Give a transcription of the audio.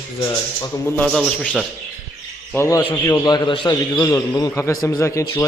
Güzel. Bakın bunlar da alışmışlar. Vallahi çok iyi oldu arkadaşlar. Videoda gördüm. Bugün kafes temizlerken hiç yuva